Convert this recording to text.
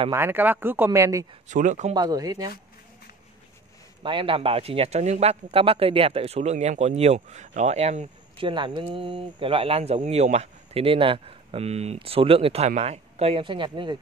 Thoải mái này, các bác cứ comment đi, số lượng không bao giờ hết nhá. Mà em đảm bảo chỉ nhặt cho những các bác cây đẹp, tại số lượng thì em có nhiều. Đó, em chuyên làm những cái loại lan giống nhiều mà, thế nên là số lượng thì thoải mái. Cây em sẽ nhặt những cái.